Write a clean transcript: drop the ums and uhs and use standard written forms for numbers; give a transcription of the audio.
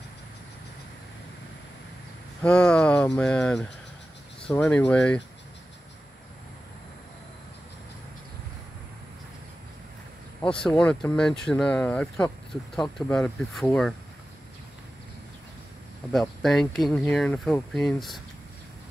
Oh man. So anyway, also wanted to mention, I've talked about it before, about banking here in the Philippines.